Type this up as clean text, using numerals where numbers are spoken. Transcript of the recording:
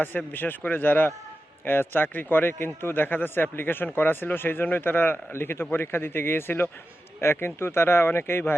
আছে, বিশেষ করে যারা চাকরি করে কিন্তু দেখা যাচ্ছে অ্যাপ্লিকেশন করা ছিল, সেই জন্যই তারা লিখিত পরীক্ষা দিতে গিয়েছিল, কিন্তু তারা অনেকেই।